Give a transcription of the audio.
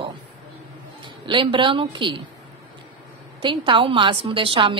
Lembrando que tentar ao máximo deixar a